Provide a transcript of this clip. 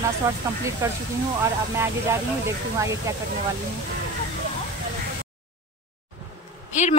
अपना shorts complete कर चुकी हूँ और अब मैं आगे जा रही हूँ, देखती हूँ आगे क्या करने वाली हूँ। फिर।